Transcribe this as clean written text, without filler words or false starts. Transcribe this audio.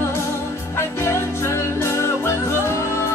爱变成了问候。